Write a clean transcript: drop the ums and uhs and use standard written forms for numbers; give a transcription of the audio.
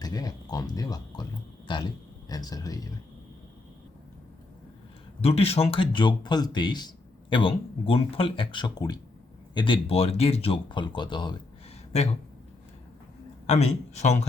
থেকে এক কম দিয়ে ভাগ করলাম, তাহলে অ্যান্সার হয়ে যাবে। দুটি সংখ্যার যোগফল 23 এবং গুণফল 120, এদের বর্গের যোগফল কত হবে? দেখো, আমি সংখ্যা